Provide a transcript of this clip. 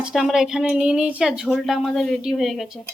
মাছটা আমরা এখানে নিয়ে নিয়েছি আর ঝোলটা আমাদের রেডি হয়ে গেছে।